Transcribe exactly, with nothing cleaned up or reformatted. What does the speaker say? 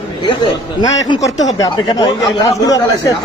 ঠিক আছে? না, এখন করতে হবে। আপনি কেন এই- এই লাশগুলো?